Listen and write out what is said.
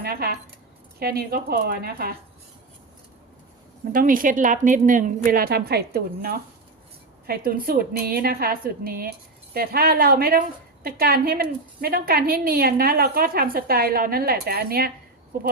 นะคะ แค่นี้ก็พอนะคะ มันต้องมีเคล็ดลับนิดนึงเวลาทำไข่ตุ๋นเนาะ ไข่ตุ๋นสูตรนี้นะคะ สูตรนี้ แต่ถ้าเราไม่ต้องการให้มันไม่ต้องการให้เนียนนะ เราก็ทำสไตล์เรานั่นแหละ แต่อันเนี้ยครูพ